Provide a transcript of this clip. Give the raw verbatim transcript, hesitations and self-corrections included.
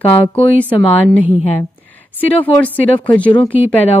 का कोई सामान नहीं है। सिर्फ और सिर्फ खजूरों की पैदावार।